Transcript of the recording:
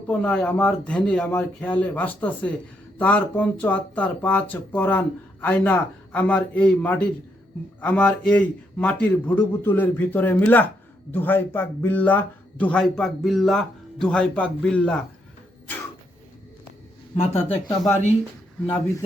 কল্পনায়, আমার ধ্যানে, আমার খেয়ালে ভাসতাছে তার পঞ্চ আত্মার পাঁচ পরাণ আয়না আমার এই মাটির ভুডু পুতুলের ভিতরে মিলা। দুহাই পাক বিল্লা, দুহাই পাক বিল্লা, দুহাই পাক বিল্লা। মাথাতে একটা বাড়ি, নাভিতে।